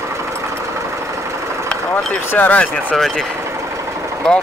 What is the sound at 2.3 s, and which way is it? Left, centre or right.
Speech, left.